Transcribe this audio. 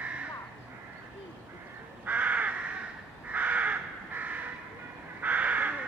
(no speech)